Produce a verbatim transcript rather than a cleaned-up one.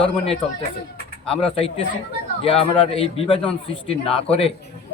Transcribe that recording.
ধর্ম নিয়ে চলতেছে। আমরা চাইতেছি যে আমরা এই বিভাজন সৃষ্টি না করে।